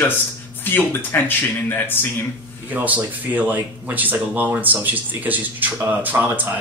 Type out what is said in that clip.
Just feel the tension in that scene. You can also like feel like when she's like alone and stuff, because she's traumatized.